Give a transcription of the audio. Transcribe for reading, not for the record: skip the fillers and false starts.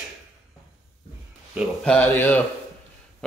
Little patio.